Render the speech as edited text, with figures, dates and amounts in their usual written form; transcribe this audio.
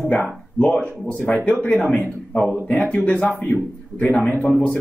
Lógico, você vai ter o treinamento. Ó, tem aqui o desafio, o treinamento onde você